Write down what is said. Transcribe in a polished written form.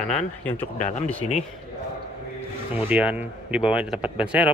Kanan yang cukup dalam di sini. Kemudian di bawah ada tempat ban serep.